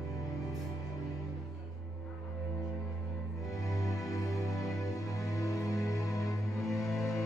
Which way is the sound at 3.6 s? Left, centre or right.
Left.